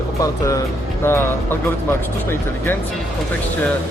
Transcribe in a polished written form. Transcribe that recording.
Oparte na algorytmach sztucznej inteligencji w kontekście